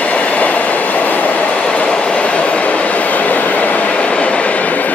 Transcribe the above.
(no speech)